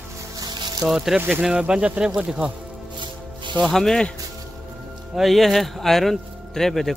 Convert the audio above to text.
तो ट्रैप देखने में बंजा ट्रैप को दिखाओ। तो हमें ये है आयरन ट्रैप है, देखो।